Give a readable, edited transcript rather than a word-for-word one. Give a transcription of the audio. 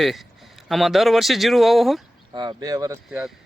આમાં દર વર્ષે જીરું વાવો હો? હા, 2 વર્ષથી આ.